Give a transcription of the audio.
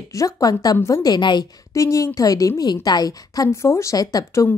Rất quan tâm vấn đề này, tuy nhiên thời điểm hiện tại, thành phố sẽ tập trung.